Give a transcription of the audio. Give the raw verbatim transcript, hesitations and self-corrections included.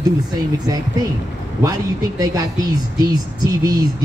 Do the same exact thing. Why do you think they got these these T Vs?